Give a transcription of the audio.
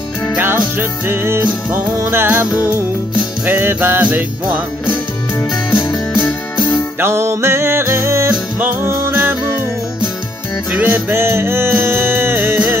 Car je t'aime, mon amour, rêve avec moi. Dans mes rêves, mon amour, tu es belle.